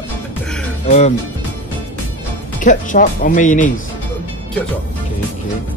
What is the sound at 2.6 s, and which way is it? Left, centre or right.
Speech, left.